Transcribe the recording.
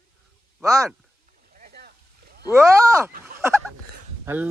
1. ഓ.